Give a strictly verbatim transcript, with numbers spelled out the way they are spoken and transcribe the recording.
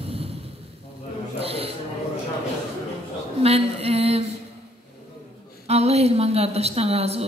Mən e, Allah Elman qardaşdan razı olsun.